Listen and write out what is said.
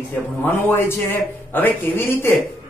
વિશે ભણવાનું હોય છે. હવે કેવી રીતે?